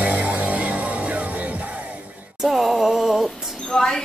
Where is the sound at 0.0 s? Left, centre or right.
Right.